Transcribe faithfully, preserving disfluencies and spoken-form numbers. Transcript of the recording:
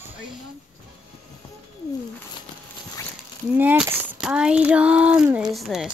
Next item is this.